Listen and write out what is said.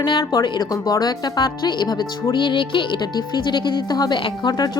নেওয়ার পর এরকম বড় একটা পাত্রে এভাবে ছড়িয়ে রেখে এটা ডিপ ফ্রিজে রেখে দিতে হবে 1 ঘন্টার জন্য।